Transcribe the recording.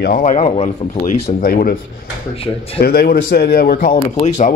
Y'all. Like, I don't run from police, and they would have Appreciate that. If they would have said, yeah, we're calling the police, I